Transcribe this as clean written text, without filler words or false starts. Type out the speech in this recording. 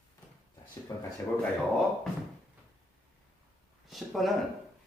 자, 10번 같이 해볼까요? 10번은